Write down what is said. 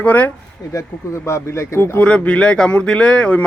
করে? এটা কুকুরে বা বিলাই। কুকুরে বিলাই কামড় দিলে ওই।